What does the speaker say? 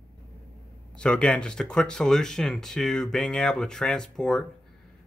So again, just a quick solution to being able to transport